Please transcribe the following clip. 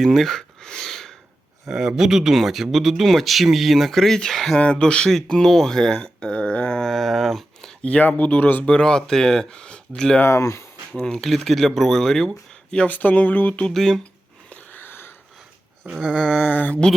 Буду думати, чим її накрити, дошить ноги. Я буду розбирати для клітки для бройлерів. Я встановлю туди. Буду.